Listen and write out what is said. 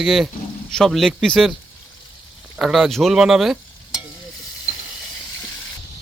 সব লেগ পিসের একটা ঝোল বানাবে।